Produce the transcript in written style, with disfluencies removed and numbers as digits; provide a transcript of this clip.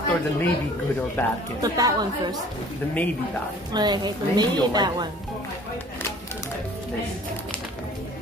Or the maybe good or bad gift? The bad one first. The maybe bad. Okay, the maybe bad one. This.